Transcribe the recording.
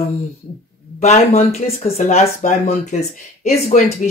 bi-monthlies, because the last bi-monthlies is going to be